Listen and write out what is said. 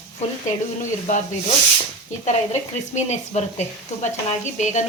Full ತೆಳುವೂ ಇರಬಾರ್ದು ಇದು. ಈ ಥರ ಇದ್ದರೆ ಕ್ರಿಸ್ಪಿನೆಸ್ ಬರುತ್ತೆ, ತುಂಬ ಚೆನ್ನಾಗಿ ಬೇಗನೂ.